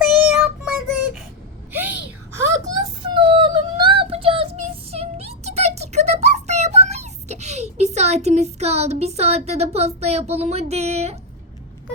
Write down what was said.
Yapmadık. Haklısın oğlum. Ne yapacağız biz şimdi? 2 dakikada pasta yapamayız ki. Bir saatimiz kaldı. Bir saatte de pasta yapalım hadi.